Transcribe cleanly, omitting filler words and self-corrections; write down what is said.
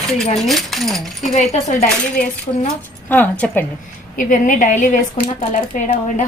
ఇవన్నీ, ఇవైతే అసలు డైలీ వేసుకున్న చెప్పండి. ఇవన్నీ డైలీ వేసుకున్న కలర్ ఫేడ్ అవ్వండి.